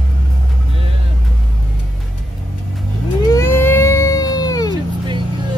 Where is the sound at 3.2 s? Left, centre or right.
Centre.